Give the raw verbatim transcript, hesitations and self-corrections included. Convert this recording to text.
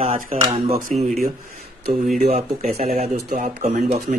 आज का unboxing video. तो वीडियो आपको कैसा लगा दोस्तों, आप कमेंट बॉक्स में।